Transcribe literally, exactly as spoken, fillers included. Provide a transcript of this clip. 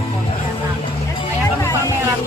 Pontianak. Nah, yang kami pameran.